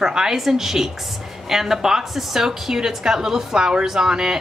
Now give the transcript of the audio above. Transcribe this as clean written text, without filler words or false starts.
For eyes and cheeks. And the box is so cute. It's got little flowers on it.